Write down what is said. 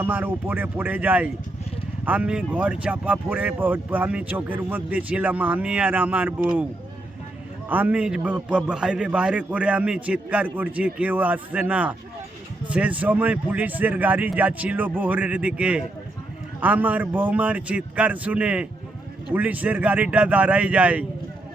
আমার উপরে পড়ে যায়। আমি ঘর চাপা পড়ে আমি চোখের মধ্যে ছিলাম, আমি আর আমার বউ। আমি বাইরে বাইরে করে আমি চিৎকার করছি, কেউ আসছে না। সে সময় পুলিশের গাড়ি যাচ্ছিল বহরের দিকে। আমার বৌমার চিৎকার শুনে পুলিশের গাড়িটা দাঁড়াই যায়।